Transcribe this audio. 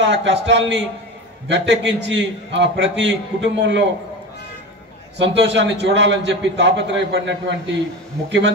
ఆ కష్టాల్ని గట్టెక్కించి ఆ ప్రతి కుటుంబంలో సంతోషాన్ని చూడాలని చెప్పి తాపత్రయపడినటువంటి ముఖ్యమంత్రి.